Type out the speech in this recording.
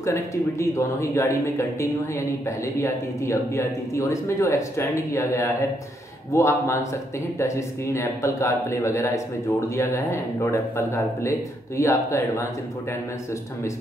Connectivity दोनों ही गाड़ी में कंटिन्यू है, यानी पहले भी आती थी अब भी आती थी। और इसमें जो एक्सटेंड किया गया है वो आप मान सकते हैं touch screen, Apple CarPlay वगैरह इसमें जोड़ दिया गया है, एंड्रॉयड एप्पल कारप्ले। तो ये आपका advance infotainment system.